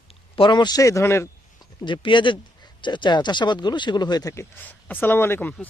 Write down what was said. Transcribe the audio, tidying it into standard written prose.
পরামর্শে এই ধরনের যে পেঁয়াজের চাষাবাদগুলো সেগুলো হয়ে থাকে। আসসালামু আলাইকুম।